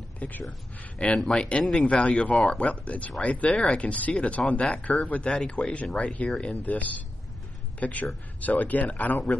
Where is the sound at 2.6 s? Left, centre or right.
Left.